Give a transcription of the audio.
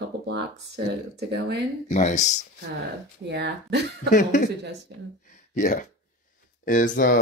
Couple blocks to go in. Nice. Yeah. Only suggestion. Yeah. Is